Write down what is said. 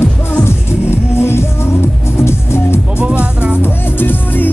Bobová dráha.